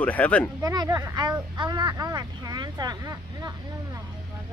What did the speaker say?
Go to heaven. And then I'll not know my parents. I'll not know my brother.